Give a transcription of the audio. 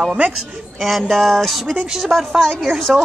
Mix, and we think she's about 5 years old.